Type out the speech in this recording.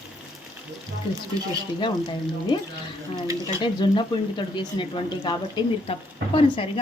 Crispy క్రిస్పీగా ఉంటాయండి ఇవి. ఎందుకంటే జొన్న పిండితో చేసినటువంటి కాబట్టి మీరు తప్పనిసరిగా.